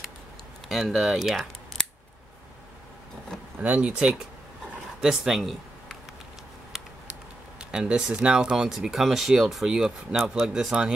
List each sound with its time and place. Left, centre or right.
0.7 s speech: centre
3.3 s vehicle: centre
3.6 s speech: centre
5.0 s speech: centre
6.7 s a sound: centre
7.7 s speech: centre